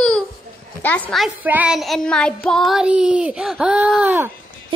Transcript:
That's my friend in my body. Ah.